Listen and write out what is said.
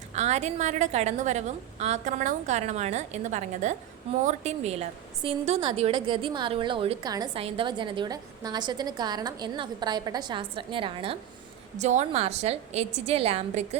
ആര്യന്മാരുടെ കടന്നുവരവും ആക്രമണവും കാരണമാണ് എന്ന് പറഞ്ഞത് മോർട്ടിൻ വീലർ. സിന്ധു നദിയുടെ ഗതി മാറിയുള്ള ഒഴുക്കാണ് സൈന്ധവ ജനതയുടെ നാശത്തിന് കാരണം എന്ന് അഭിപ്രായപ്പെട്ട ശാസ്ത്രജ്ഞരാണ് John Marshall, H.J. Lambrick,